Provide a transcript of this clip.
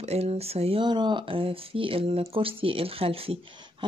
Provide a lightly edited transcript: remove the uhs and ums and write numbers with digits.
السيارة في الكرسي الخلفي.